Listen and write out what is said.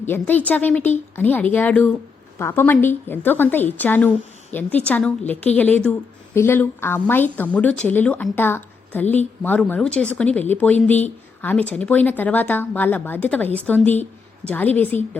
ఎంత ఇచ్చావేమిటి అని అడిగాడు. పాపమండి, ఎంతో కొంత ఇచ్చాను. ఎంతిచ్చానో లెక్కెయ్యలేదు. పిల్లలు ఆ అమ్మాయి తమ్ముడు చెల్లెలు అంటా. తల్లి మారు మరువు చేసుకుని వెళ్ళిపోయింది. ఆమె చనిపోయిన తర్వాత వాళ్ళ బాధ్యత వహిస్తోంది. జాలివేసి.